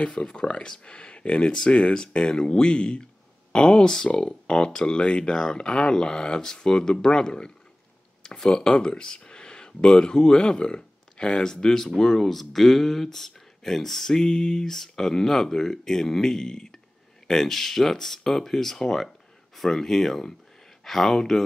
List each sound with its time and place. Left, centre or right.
0.0 s speech: centre